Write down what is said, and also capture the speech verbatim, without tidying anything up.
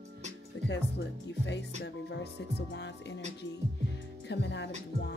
Because look, you face the reverse Six of Wands energy coming out of the Wands.